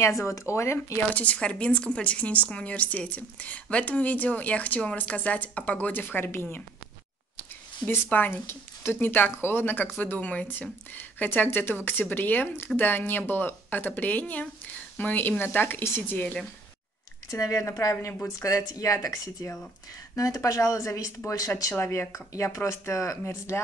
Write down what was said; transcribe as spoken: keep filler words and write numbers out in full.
Меня зовут Оля, я учусь в Харбинском политехническом университете. В этом видео я хочу вам рассказать о погоде в Харбине. Без паники, тут не так холодно, как вы думаете. Хотя где-то в октябре, когда не было отопления, мы именно так и сидели. Хотя, наверное, правильнее будет сказать, я так сидела. Но это, пожалуй, зависит больше от человека. Я просто мерзляк.